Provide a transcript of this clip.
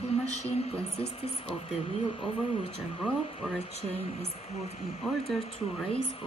Machine consists of the wheel over which a rope or a chain is pulled in order to raise.